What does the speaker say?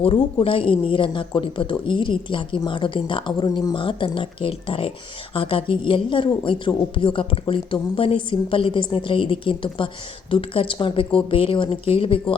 ಅವರೂ ಕೂಡ ಈ ನೀರನ್ನು ಕುಡಿಬೋದು. ಈ ರೀತಿಯಾಗಿ ಮಾಡೋದ್ರಿಂದ ಅವರು ನಿಮ್ಮ ಮಾತನ್ನು ಕೇಳ್ತಾರೆ. ಹಾಗಾಗಿ ಎಲ್ಲರೂ ಇದ್ರ ಉಪಯೋಗ ಪಡ್ಕೊಳ್ಳಿ. ತುಂಬಾ ಸಿಂಪಲ್ ಇದೆ ಸ್ನೇಹಿತರೆ. ಇದಕ್ಕೇನು ತುಂಬ ದುಡ್ಡು ಖರ್ಚು ಮಾಡಬೇಕು, ಬೇರೆಯವ್ರನ್ನ ಕೇಳಬೇಕು.